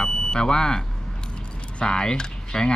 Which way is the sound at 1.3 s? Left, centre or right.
Left.